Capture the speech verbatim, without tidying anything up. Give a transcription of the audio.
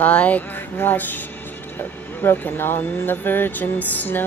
Lie crushed, broken on the virgin snow.